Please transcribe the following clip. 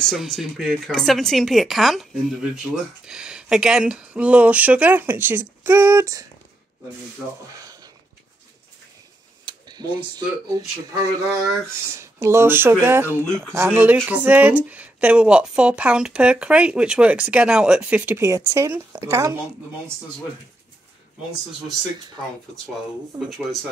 17p a can. 17p a can. Individually. Again, low sugar, which is good. Then we've got Monster Ultra Paradise. Low sugar and Lucozade. They were what, £4 per crate, which works again out at 50p a tin. A can. The Monsters were £6 for 12, which works out.